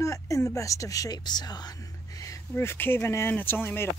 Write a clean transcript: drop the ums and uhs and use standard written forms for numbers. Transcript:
Not in the best of shape, so roof caving in. It's only made of